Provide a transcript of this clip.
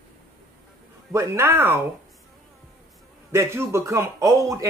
But now that you become old